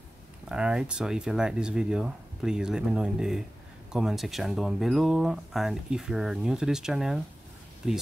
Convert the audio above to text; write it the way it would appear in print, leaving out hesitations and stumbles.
Alright, so if you like this video, please let me know in the comment section down below, and if you're new to this channel, please